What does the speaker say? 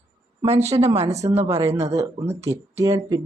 മനുഷ്യന്റെ മനസ്സെന്ന് പറയുന്നത് ഒന്ന് തെറ്റിയാൽ പിന്നെ.